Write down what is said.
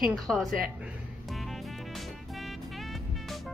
Closet.